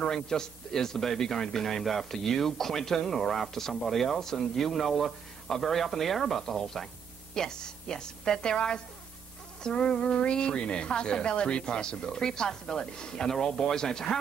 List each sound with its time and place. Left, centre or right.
0.0 s a man's voice: centre